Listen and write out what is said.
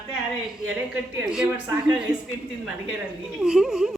ಮತ್ತೆ ಅರೆ ಎಲೆ ಕಟ್ಟಿ ಅಡುಗೆ ಮಾಡಿ ಸಾಕಾಗಿ ಐಸ್ ಕ್ರೀಮ್ ತಿಂದು ಮಡಗೇರಲ್ಲಿ.